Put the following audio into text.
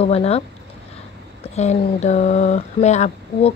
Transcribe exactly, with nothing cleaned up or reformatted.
बना। And uh, मैं आप वो।